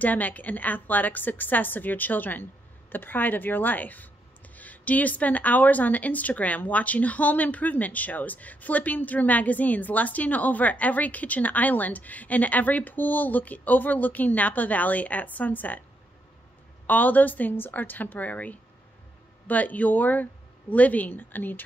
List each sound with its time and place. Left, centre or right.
0.0 s a woman's voice: left
16.8 s a woman's voice: left